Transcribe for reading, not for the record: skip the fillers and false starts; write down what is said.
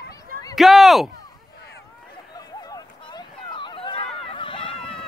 Go!